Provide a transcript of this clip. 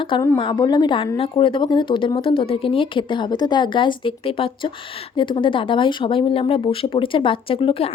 কারণ মা বললো আমি রান্না করে দেবো, কিন্তু তোদের মতন তোদেরকে নিয়ে খেতে হবে। তো গাইস দেখতেই পাচ্ছ যে তোমাদের দাদাভাই সবাই মিলে আমরা বসে পড়েছি, আর বাচ্চাগুলোকে।